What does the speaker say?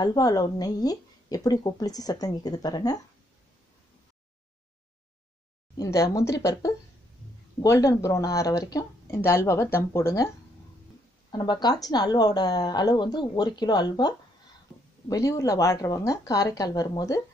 அல்வாவில் நெய் எப்படி கொப்பளிச்சு சத்தம் கேட்குது பாருங்கள். இந்த முந்திரி பருப்பு கோல்டன் ப்ரௌன் ஆகிற வரைக்கும் இந்த அல்வாவை தம் போடுங்க. நம்ம காய்ச்சின அல்வாவோட அளவு வந்து 1 கிலோ அல்வா. வெளியூரில் வாழ்கிறவங்க காரைக்கால் வரும்போது.